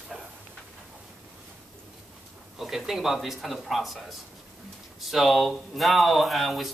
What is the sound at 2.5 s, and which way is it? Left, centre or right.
Speech, centre.